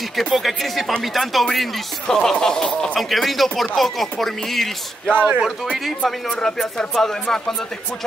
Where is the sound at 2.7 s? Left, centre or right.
Left.